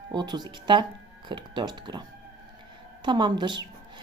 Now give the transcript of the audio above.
32'den 44 gram. Tamamdır.